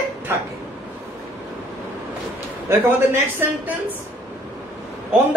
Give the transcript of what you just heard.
থাকে। দেখো, আমাদের next sentence, on.